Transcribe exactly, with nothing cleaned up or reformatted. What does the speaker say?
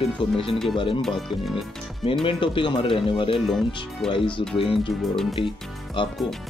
Information के बारे में बात करेंगे। Main main topic हमारे रहने वाले हैं launch, price, range, warranty. आपको।